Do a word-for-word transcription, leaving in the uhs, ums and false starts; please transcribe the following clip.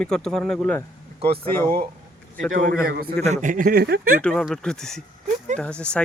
তুমি করতে পারো না এগুলা? করছি ও এটা ও ইয়ে করছে। ইউটিউব আপলোড করতেছি। এটা হচ্ছে।